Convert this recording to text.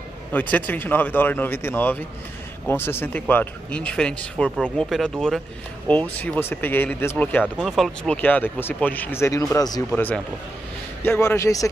829 dólares 99 com 64, indiferente se for por alguma operadora ou se você pegar ele desbloqueado. Quando eu falo desbloqueado, é que você pode utilizar ele no Brasil, por exemplo. E agora já esse